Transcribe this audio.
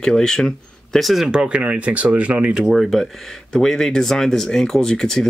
Articulation. This isn't broken or anything, so there's no need to worry, but the way they designed his ankles, you can see